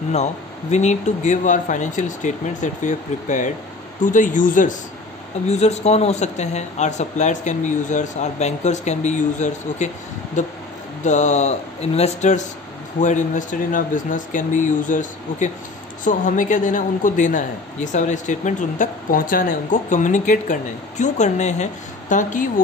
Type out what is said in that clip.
Now we need to give our financial statements that we have prepared to the users. अब users कौन हो सकते हैं? Our suppliers can be users, our bankers can be users, okay, the investors who had invested in our business can be users, okay. So हमें क्या देना है? उनको देना है ये सारे स्टेटमेंट्स, उन तक पहुंचाना है, उनको कम्युनिकेट करना है। क्यों करने हैं? ताकि वो